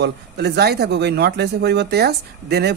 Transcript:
তাহলে যাই থাকুক, এই নট লেসের পরিবর্তে অ্যাজ, দেনের।